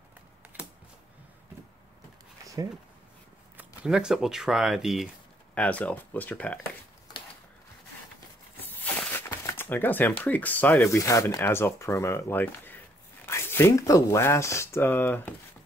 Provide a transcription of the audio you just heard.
Okay. So next up, we'll try the Azelf blister pack. I gotta say, I'm pretty excited we have an Azelf promo. Like, I think the last